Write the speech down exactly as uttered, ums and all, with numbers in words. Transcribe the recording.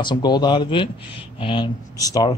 Some gold out of it and start.